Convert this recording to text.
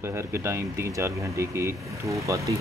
दोपहर के टाइम 3-4 घंटे की धूप आती है।